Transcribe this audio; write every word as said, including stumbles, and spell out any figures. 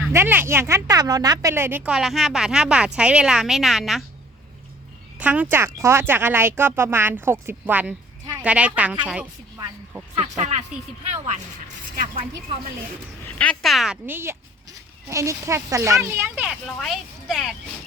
นั่นแหละอย่างขั้นต่ำเรานับไปเลยในกอละห้าบาทห้าบาทใช้เวลาไม่นานนะ ทั้งจากเพาะจากอะไรก็ประมาณหกสิบวัน ใช่ ก็ได้ตังค์ใช้ หกสิบวัน หกสิบ ผักสลัดสี่สิบห้าวันค่ะ จากวันที่เพาะเมล็ด อากาศนี่ไอ้นี่แค่สแลน ถ้าเลี้ยงแดดร้อยแดด